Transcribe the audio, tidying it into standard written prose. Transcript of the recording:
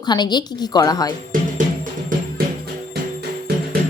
ওখানে গিয়ে কী কী করা হয়।